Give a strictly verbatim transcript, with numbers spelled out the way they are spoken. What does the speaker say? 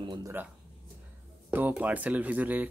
বন্ধুরা, তো পার্সেলের ভিতরে।